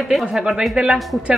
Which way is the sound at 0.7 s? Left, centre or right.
Centre.